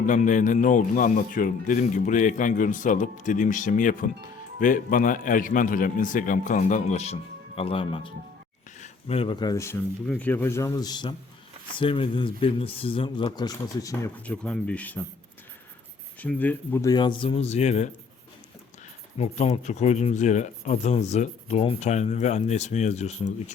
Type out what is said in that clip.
Problemlerinin ne olduğunu anlatıyorum. Dediğim gibi buraya ekran görüntüsü alıp dediğim işlemi yapın ve bana Ercüment Hocam Instagram kanalından ulaşın. Allah'a emanet olun. Merhaba kardeşlerim. Bugünkü yapacağımız işlem sevmediğiniz birinin sizden uzaklaşması için yapılacak olan bir işlem. Şimdi burada yazdığımız yere, nokta nokta koyduğumuz yere adınızı, doğum tarihini ve anne ismini yazıyorsunuz. İki